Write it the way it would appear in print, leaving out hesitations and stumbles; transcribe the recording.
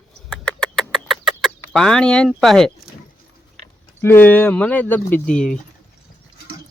પાણી આઈને પાસે એટલે મને દબી દી એવી.